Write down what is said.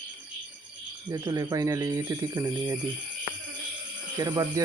ತೂಲೆ, ಫೈನಲಿ ಈತ್ ತಿಕ್ಕುಂಡು. ಅದಿ ಕೆರ ಬರ್ಜ.